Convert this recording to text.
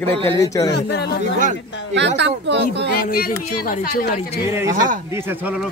Cree que el bicho es. Igual, igual tampoco. ¿Y por qué no dicen sugar, sugar, sugar? Mire, dice solo lo